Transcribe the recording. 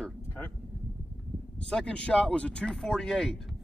Okay. Second shot was a 248.